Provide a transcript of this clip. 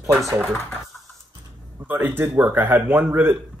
Placeholder. But it did work. I had one rivet